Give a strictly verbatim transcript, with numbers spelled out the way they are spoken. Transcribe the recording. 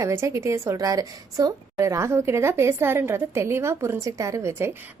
விஜய் கிட்டே சொல்றாரு. ஸோ ராகவ் கிட்ட தான் பேசுறாருன்றதை தெளிவா புரிஞ்சுக்கிட்டாரு விஜய்.